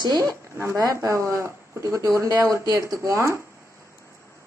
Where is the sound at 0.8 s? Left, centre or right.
Right.